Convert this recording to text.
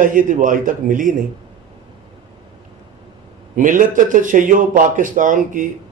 चाहिए थी, वो आज तक मिली नहीं। मिल्लत तशय्यो पाकिस्तान की।